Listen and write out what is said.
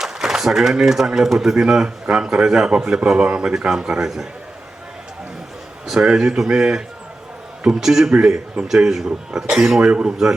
सगळ्यांनी चांगल्या पद्धतीनं काम करायचं आहे, आपापल्या प्रभागामध्ये काम करायचं आहे. सयाजी, तुम्ही तुमची जी पिढी आहे, तुमच्या एज ग्रुप, आता तीन वय ग्रुप झाले.